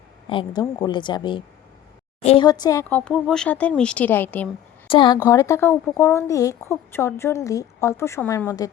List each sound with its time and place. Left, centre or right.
0.3 s a woman's voice: centre
4.9 s speech: centre